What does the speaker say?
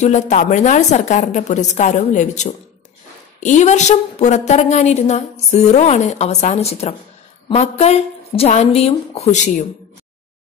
തമിഴ്നാട് സർക്കാരിന്റെ പുരസ്കാരവും ലഭിച്ചു. ഈ വർഷം പുറത്തിറങ്ങാനിരുന്ന സീറോ ആണ് അവസാന ചിത്രം. മക്കൾ ജാൻവിയും ഖുഷിയും.